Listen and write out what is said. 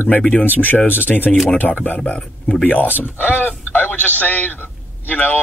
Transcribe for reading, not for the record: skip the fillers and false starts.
Maybe doing some shows, just anything you want to talk about it would be awesome. I would just say, you know,